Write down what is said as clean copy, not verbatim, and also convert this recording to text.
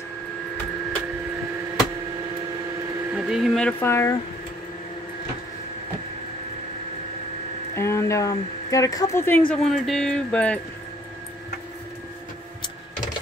My dehumidifier. And got a couple things I want to do, but